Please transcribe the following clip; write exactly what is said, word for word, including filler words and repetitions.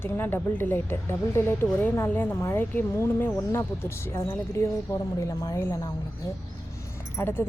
பார்த்திங்கன்னா double delight double delight ஒரே நாள்லேயே அந்த மழைக்கு மூணுமே ஒன்றா பூத்துருச்சு. அதனால் வீடியோவே போட முடியல மழையில் நான் உங்களுக்கு. அடுத்தது.